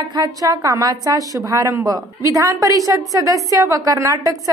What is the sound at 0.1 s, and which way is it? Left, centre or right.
A woman's voice, right.